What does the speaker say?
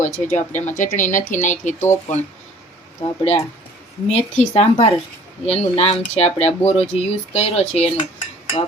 છે. જો આપણે એમાં ચટણી નથી નાખી તો પણ. તો આપણે આ મેથી સાંભાર એનું નામ છે. આપણે આ બોરો જે યુઝ કર્યો છે એનું. તો.